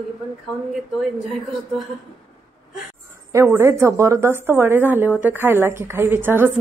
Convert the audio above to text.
पण खाऊन घेतो, एन्जॉय करतो. एवढे जबरदस्त वडे झाले होते खायला की काही विचारच.